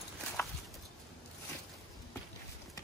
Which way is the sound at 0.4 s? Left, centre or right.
Centre.